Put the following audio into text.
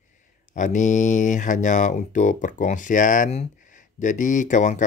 Ini hanya untuk perkongsian. Jadi kawan-kawan.